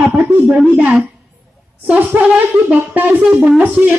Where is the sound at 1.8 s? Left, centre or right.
Right.